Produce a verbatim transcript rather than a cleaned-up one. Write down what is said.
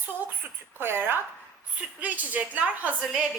Soğuk süt koyarak sütlü içecekler hazırlayabilirsiniz.